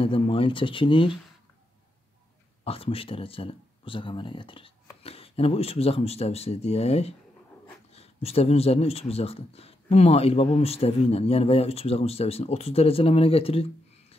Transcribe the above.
Də mail çəkilir. 60 dərəcəli bucaq əmələ gətirir. Yəni bu üçbucaq müstəvisi deyək. Müstəvinin üzərində üçbucaqdır. Bu mail və bu müstəvi ilə, yəni və ya üçbucaq müstəvisini 30 dərəcəli əmələ gətirir.